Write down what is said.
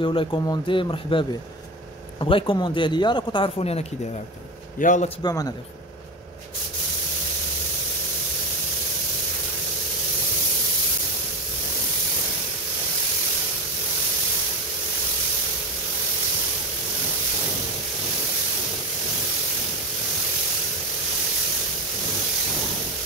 ولا يكوموندي مرحبا به، بغى يكوموندي عليا راكم تعرفوني أنا كي داير عاوتاني. يلا تبعوا معنا الاخوان.